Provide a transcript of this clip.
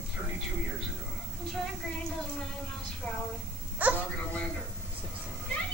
32 years ago. I'm trying to green does 9 miles per hour. Rocket a lander.